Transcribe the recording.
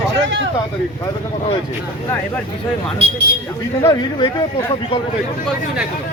খুব তাড়াতাড়ি সাহেবের সাথে কথা হয়েছে। না, এবার বিষয় মানুষের যে এটা প্রস্তাব বিকল্প নেই। বিকল্পই নাই কোনো।